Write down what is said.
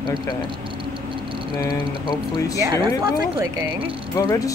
Okay. Then hopefully soon it Yeah, that's lots of clicking. Will register.